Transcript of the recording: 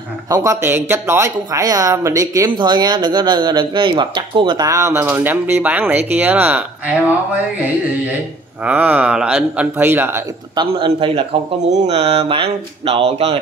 Không có tiền chết đói cũng phải mình đi kiếm thôi nha, đừng có cái vật chất của người ta mà mình đem đi bán này kia đó. Em không có ý nghĩ gì vậy? À, là anh Phi là tấm anh Phi là không có muốn bán đồ cho người.